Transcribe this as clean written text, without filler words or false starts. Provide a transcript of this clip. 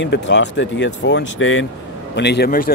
Betrachte, die jetzt vor uns stehen. Und ich möchte